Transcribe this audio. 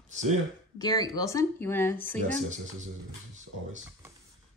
See ya. Garrett Wilson, you want to sleeve him? Yes, always.